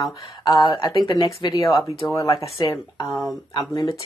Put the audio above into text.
I think the next video I'll be doing, like I said, I'm limited.